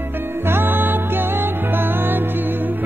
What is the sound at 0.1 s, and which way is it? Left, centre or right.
Music, right.